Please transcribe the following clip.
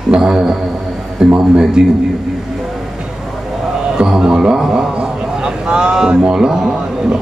कहा इमाम मेहदी। कहा मौला, मौला।